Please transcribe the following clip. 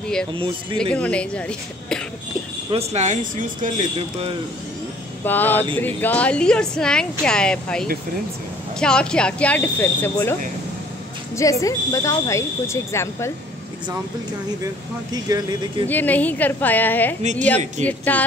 है, हम मोस्टली लेकिन वो नहीं जा रही है। थोड़ा स्लैंग्स यूज कर लेते हैं पर बाप रे, गाली और स्लैंग क्या है भाई? डिफरेंस है। क्या क्या क्या डिफरेंस है बोलो? जैसे बताओ भाई कुछ एग्जांपल। एग्जांपल क्या ही दे, हाँ ठीक है ले देखिए। ये नहीं कर पाया है, ये अब ये।